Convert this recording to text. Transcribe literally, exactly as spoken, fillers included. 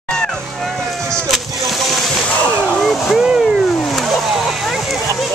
That disco deal going.